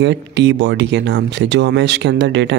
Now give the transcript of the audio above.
T body के नाम से, जो हमें इसके अंदर डेटा।